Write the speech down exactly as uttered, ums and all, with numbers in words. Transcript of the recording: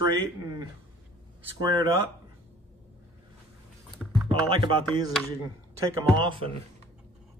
Straight and squared up. What I like about these is you can take them off and